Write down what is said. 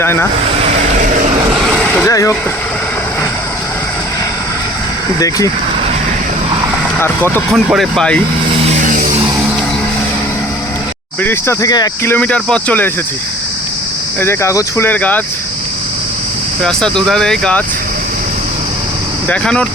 যায় না। তো যাই হোক, দেখি আর কতক্ষণ পরে পাই। ব্রিজটা থেকে 1 কিলোমিটার পর চলে এসেছি। এই যে কাগজ ফুলের গাছ, রাস্তা দুধারেই গাছ। দেখানোর।